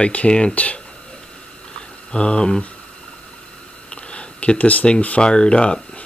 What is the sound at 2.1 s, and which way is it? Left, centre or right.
Speech, centre.